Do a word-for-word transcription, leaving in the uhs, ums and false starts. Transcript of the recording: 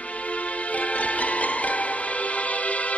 (no speech)